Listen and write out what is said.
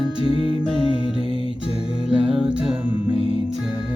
ที่ไม่ได้เจอแล้วทำให้เธอ